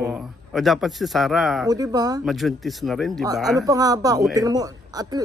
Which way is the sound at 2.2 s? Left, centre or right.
Centre.